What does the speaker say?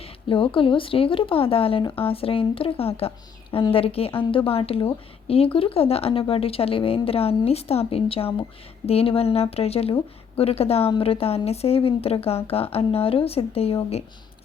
లోకులు శ్రీ గురు పాదాలను ఆశ్రయింతురుగాక. అందరికీ అందుబాటులో ఈ గురుకథ అనబడు చలివేంద్రాన్ని స్థాపించాము. దీనివలన ప్రజలు గురుకథామృతాన్ని సేవింతురుగాక అన్నారు సిద్ధయోగి.